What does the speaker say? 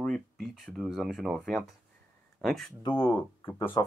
Repeat dos anos 90. Antes do que o pessoal